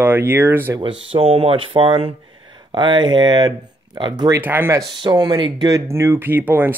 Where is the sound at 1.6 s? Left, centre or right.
Right.